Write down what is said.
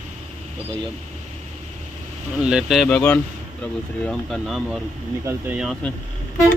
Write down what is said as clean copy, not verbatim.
तो भाई अब लेते हैं भगवान प्रभु श्री राम का नाम और निकलते हैं यहाँ से।